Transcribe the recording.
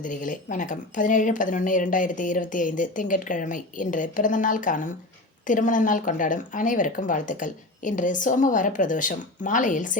சகோதரிகளே வணக்கம். 17/11/2025 திங்கட்கிழமை. இன்று பிறந்த நாள் காணும், திருமண நாள் கொண்டாடும் அனைவருக்கும் வாழ்த்துக்கள். இன்று சோமவார பிரதோஷம். மாலையில்.